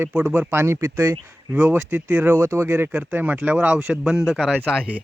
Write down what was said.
पोटभर पाणी पितंय, व्यवस्थित ती रवत वगैरे करतंय म्हटल्यावर औषध बंद करायचं आहे.